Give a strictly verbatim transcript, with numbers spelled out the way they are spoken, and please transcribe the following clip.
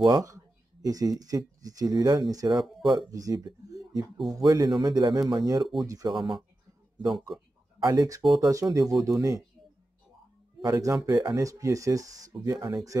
Voir et celui-là ne sera pas visible. Vous pouvez le nommer de la même manière ou différemment. Donc, à l'exportation de vos données, par exemple en S P S S ou bien en Excel,